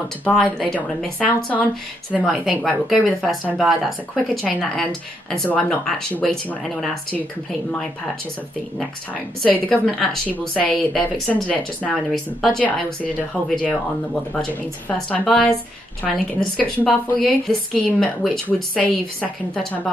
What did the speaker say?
To buy that they don't want to miss out on. So they might think, right, we'll go with a first time buyer, that's a quicker chain that end, and so I'm not actually waiting on anyone else to complete my purchase of the next home. So the government actually will say they've extended it just now in the recent budget. I also did a whole video on what the budget means for first time buyers. Try and link it in the description bar for you. This scheme, which would save second, third time